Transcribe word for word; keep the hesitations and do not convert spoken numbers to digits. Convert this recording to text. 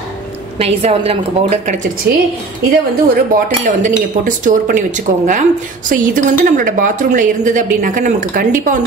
நைஸாக வந்து நமக்கு பவுடர் கிடச்சிருச்சு. இதை வந்து ஒரு பாட்டிலில் வந்து நீங்கள் போட்டு ஸ்டோர் பண்ணி வச்சுக்கோங்க. ஸோ இது வந்து நம்மளோட பாத்ரூமில் இருந்தது அப்படின்னாக்கா நமக்கு கண்டிப்பாக வந்து